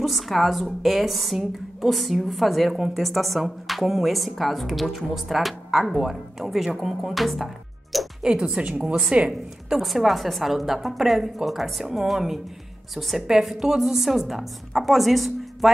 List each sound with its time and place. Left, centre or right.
0.0 s a woman's voice: centre
8.2 s a woman's voice: centre
9.7 s a woman's voice: centre